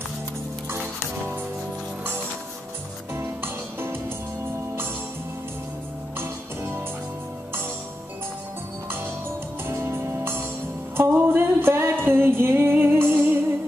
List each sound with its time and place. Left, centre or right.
3.1 s music: right
6.1 s music: right
9.7 s music: right